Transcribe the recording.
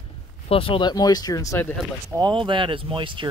Plus all that moisture inside the headlight. All that is moisture.